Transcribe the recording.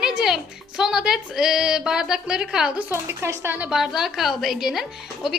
Anneciğim, son adet bardakları kaldı. Son birkaç tane bardağı kaldı Ege'nin. O bir